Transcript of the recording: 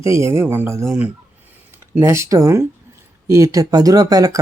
ఏమీ ఉండదు. నెక్స్ట్ ఈ 10 రూపాయల.